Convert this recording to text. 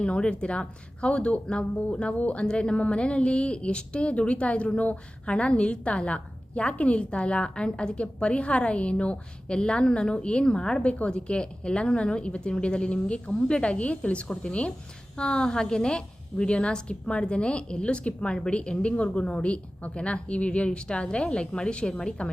ನೋಡಿರ್ತೀರಾ. ಹೌದು, ನಾವು ಅಂದರೆ ನಮ್ಮ ಮನೆಯಲ್ಲಿ ಎಷ್ಟೇ ದುಡಿತಾ ಇದ್ರೂ ಹಣ ನಿಲ್ತಾ ಇಲ್ಲ. ಯಾಕೆ ನಿಲ್ತಾ ಇಲ್ಲ ಆ್ಯಂಡ್ ಅದಕ್ಕೆ ಪರಿಹಾರ ಏನು, ಎಲ್ಲನೂ ನಾನು ಏನು ಮಾಡಬೇಕು ಅದಕ್ಕೆ ಎಲ್ಲನೂ ನಾನು ಇವತ್ತಿನ ವಿಡಿಯೋದಲ್ಲಿ ನಿಮಗೆ ಕಂಪ್ಲೀಟಾಗಿ ತಿಳಿಸ್ಕೊಡ್ತೀನಿ. ಹಾಗೆಯೇ ವಿಡಿಯೋನ ಸ್ಕಿಪ್ ಮಾಡ್ದೇ ಎಲ್ಲೂ ಸ್ಕಿಪ್ ಮಾಡಬೇಡಿ, ಎಂಡಿಂಗ್ವರೆಗೂ ನೋಡಿ, ಓಕೆನಾ? ಈ ವಿಡಿಯೋ ಇಷ್ಟ ಆದರೆ ಲೈಕ್ ಮಾಡಿ, ಶೇರ್ ಮಾಡಿ, ಕಮೆಂಟ್.